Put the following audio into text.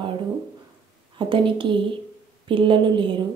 అతనికి పిల్లలు లేరు.